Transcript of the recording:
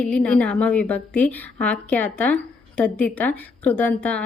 ಇಲ್ಲಿ ನಾಮ ವಿಭಕ್ತಿ, ಆಖ್ಯಾತ, ತದ್ಧಿತ, ಕೃದಂತ.